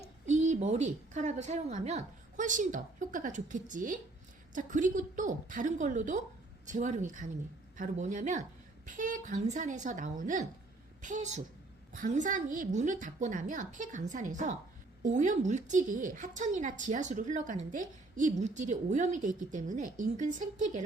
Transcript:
이 머리카락을 사용하면 훨씬 더 효과가 좋겠지. 자, 그리고 또 다른 걸로도 재활용이 가능해. 바로 뭐냐면 폐광산에서 나오는 폐수. 광산이 문을 닫고 나면 폐광산에서 오염 물질이 하천이나 지하수로 흘러가는데 이 물질이 오염이 돼 있기 때문에 인근 생태계를